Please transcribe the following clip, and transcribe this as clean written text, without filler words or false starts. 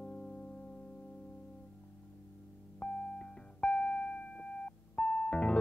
(no speech)